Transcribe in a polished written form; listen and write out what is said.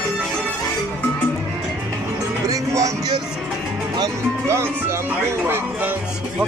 Bring one girls and dance and go make dance.